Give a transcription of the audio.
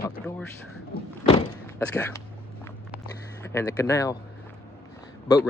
Lock the doors. Let's go. And the canal boat.